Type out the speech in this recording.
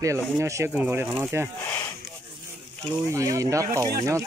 Pliaj los kuj nyob siab kawg nkaus li qhov no thiab. Lub yim nrab qaum nyob.